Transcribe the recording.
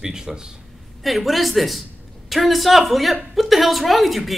Speechless. Hey, what is this? Turn this off, will you? What the hell's wrong with you people?